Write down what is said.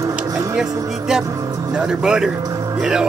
And yes, indeed, Deborah, Nutter Butter. You know.